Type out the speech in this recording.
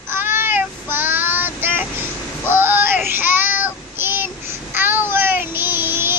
Our Father for help in our need.